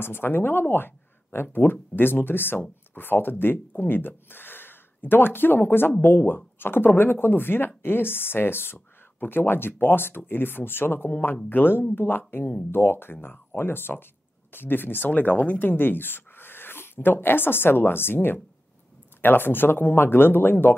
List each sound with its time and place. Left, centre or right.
0.0 s speech: left
15.0 s speech: left
15.6 s speech: left